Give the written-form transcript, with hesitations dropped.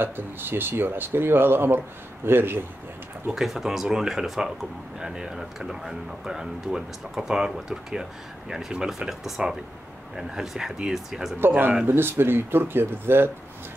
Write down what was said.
السياسية والعسكرية، وهذا أمر غير جيد يعني. وكيف تنظرون لحلفائكم؟ يعني أنا أتكلم عن دول مثل قطر وتركيا، يعني في الملف الاقتصادي، يعني هل في حديث في هذا المجال؟ طبعا بالنسبة لتركيا بالذات.